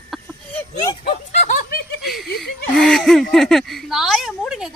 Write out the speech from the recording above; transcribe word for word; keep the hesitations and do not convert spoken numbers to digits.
நாயை மூடுங்க.